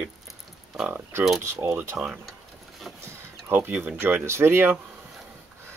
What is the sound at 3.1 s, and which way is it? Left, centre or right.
Speech, right.